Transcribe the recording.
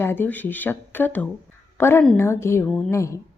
दिवशी शक्यतो परान्न घेऊ नये.